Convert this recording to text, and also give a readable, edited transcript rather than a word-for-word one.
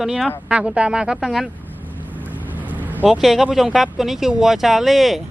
ตัวนี้เนาะคุณตามาครับถ้างั้น โอเคครับผู้ชมครับ ตัวนี้คือวัวชาเล่